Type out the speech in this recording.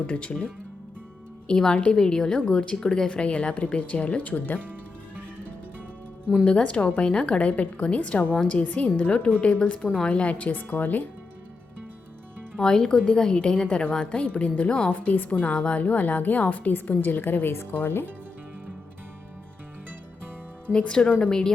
రుచులు. ఇవాల్టి వీడియోలో గోరుచిక్కుడుకాయ ఫ్రై ఎలా ప్రిపేర్ చేయాలో చూద్దాం. ముందుగా స్టవ్ పైన కడాయి పెట్టుకొని స్టవ్ ఆన్ చేసి ఇందులో 2 table spoon oil add చేసుకోవాలి. ఆయిల్ కొద్దిగా హీట్ అయిన తర్వాత ఇప్పుడు ఇందులో half tea spoon ఆవాలు, అలాగే half tea spoon జీలకర్ర వేసుకోవాలి. Next 2 medium